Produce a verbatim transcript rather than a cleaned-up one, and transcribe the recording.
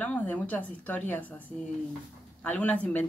Hablamos de muchas historias así, algunas inventadas.